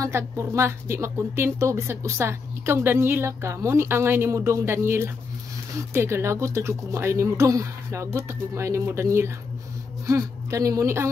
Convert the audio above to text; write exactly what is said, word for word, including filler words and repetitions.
Tagpurma, di makontento bisag usa. Ikaw Daniela ka, mo ni angay nimo dong Daniel. Kay galagot ta jud kumaay nimo dong. Lagot ta kumaay nimo Daniel. Hmm, kani mo ni.